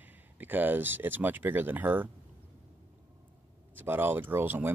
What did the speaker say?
Because it's much bigger than her. It's about all the girls and women.